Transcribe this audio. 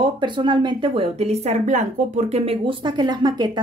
Yo personalmente voy a utilizar blanco porque me gusta que las maquetas